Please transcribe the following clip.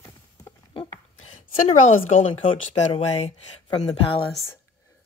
Cinderella's golden coach sped away from the palace.